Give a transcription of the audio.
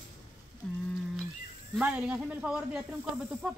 Madeline, hazme el favor de ir a traer un corvo de tu papá.